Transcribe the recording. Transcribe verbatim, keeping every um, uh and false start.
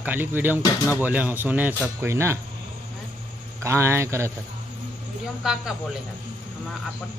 काली video में कितना बोले हो सुने सब कोई ना, कहाँ है करत है। वीडियो में का का बोले है हम अपन।